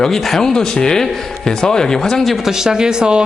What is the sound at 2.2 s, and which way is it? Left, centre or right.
Speech, centre.